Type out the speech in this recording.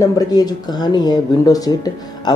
Number की ये जो कहानी है विंडो सीट।